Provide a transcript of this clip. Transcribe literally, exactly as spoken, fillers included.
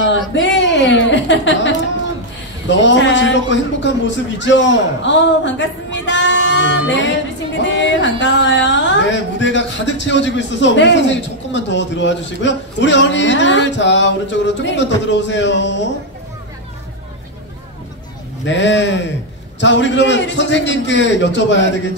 네. 아, 너무 자. 즐겁고 행복한 모습이죠? 어, 반갑습니다. 네, 우리 친구들 반가워요. 네, 무대가 가득 채워지고 있어서 우리 네. 선생님 조금만 더 들어와 주시고요. 우리 어린이들, 자, 오른쪽으로 조금만 네. 더 들어오세요. 네. 자, 우리 그러면 네, 우리 선생님께 여쭤봐야 되겠죠?